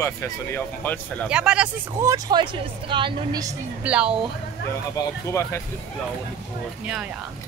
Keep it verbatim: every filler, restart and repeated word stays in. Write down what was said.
Oktoberfest und nicht auf dem Holzfäller. Ja, aber das ist rot heute ist dran und nicht blau. Ja, aber Oktoberfest ist blau und nicht rot. Ja, ja.